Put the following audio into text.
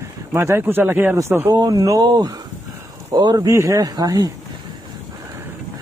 मजा ही कुछ अलग है यार दोस्तों। ओ नो, और भी है भाई।